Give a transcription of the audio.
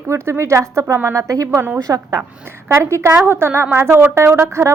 Liquid तुम्ही जास्त प्रमाणातही बनवू शकता. कारण की काय होतं ना, माझा ओटा एवढा खराब.